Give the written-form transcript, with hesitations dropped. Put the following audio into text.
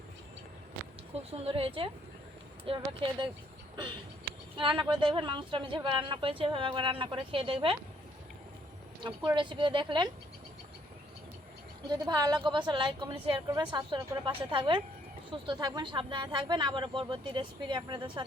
খুব সুন্দর হয়েছে। এভাবে খেয়ে রান্না করে দেখবেন। মাংসটা আমি যেভাবে রান্না করেছি এভাবে একবার রান্না করে খেয়ে দেখবেন। পুরো রেসিপিটা দেখলেন, যদি ভালো লাগে অবশ্যই like, comment, share করবেন, সাবস্ক্রাইব করে পাশে থাকবেন। সুস্থ থাকবেন, সাবধানে থাকবেন। আবারও পরবর্তী রেসিপি আপনাদের সাথে।